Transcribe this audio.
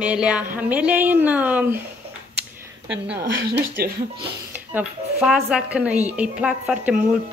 Amelia e în, nu știu, în faza când îi plac foarte mult.